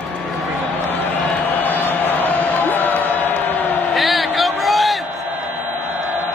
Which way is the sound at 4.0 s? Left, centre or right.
Centre.